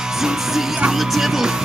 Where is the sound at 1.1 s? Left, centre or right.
Centre.